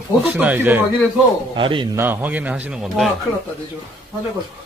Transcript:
혹시나 이제 막 이래서 알이 있나 확인을 하시는 건데. 와, 큰일 났다, 내죠. 맞아가지고.